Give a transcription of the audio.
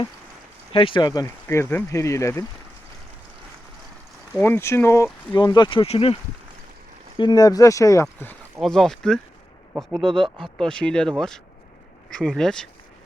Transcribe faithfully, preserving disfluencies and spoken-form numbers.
Tekrardan kırdım, heri elədim. Onun için o yonca kökünü bir nebze şey yaptı, azalttı. Bak burada da hatta şeyleri var. Kökler.